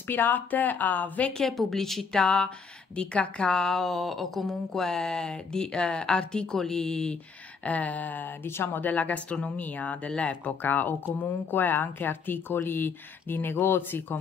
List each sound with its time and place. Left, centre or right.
0.0 s speech: left
1.4 s speech: centre
2.1 s a woman's voice: left
3.8 s speech: centre
7.6 s speech: left
10.6 s a woman's voice: left